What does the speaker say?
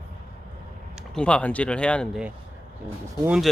동파 반지를 해야 하는데, 보온재.